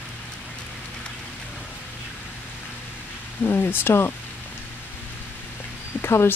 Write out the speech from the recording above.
I'm going to start the colours.